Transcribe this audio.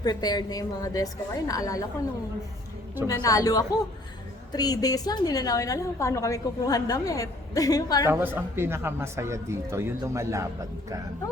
Prepared na yung mga dress ko ngayon. Naalala ko nung nanalo ako, 3 days lang, di na namin alam paano kami kukuha ng damit. Parang, Tapos ang pinakamasaya dito, yung lumalaban ka.